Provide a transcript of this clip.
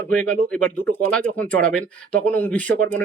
হয়ে গেল। এবার দুটো কলা যখন চড়াবেন তখন ওং বিশ্বকর্মণের।